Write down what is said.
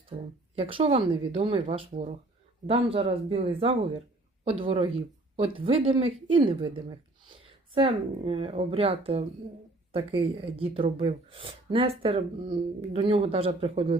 Якщо вам невідомий ваш ворог, дам зараз білий заговір від ворогів, от видимих і невидимих. Це обряд такий дід робив Нестер, до нього навіть приходили.